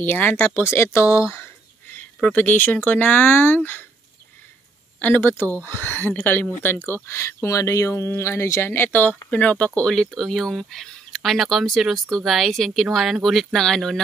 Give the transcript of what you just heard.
Yan, tapos ito, propagation ko ng, ano ba to? Nakalimutan ko kung ano yung ano dyan. Ito, pinropa ko ulit yung Anacampseros ko, guys. Yan, kinuhanan ko ulit ng ano,